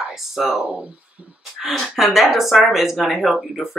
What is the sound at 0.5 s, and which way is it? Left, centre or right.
Speech, right.